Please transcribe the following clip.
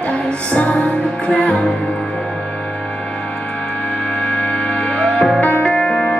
Paradise on the ground.